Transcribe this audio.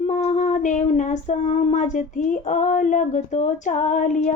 મહાદેવના સમાજથી અલગ તો ચાલ્યા.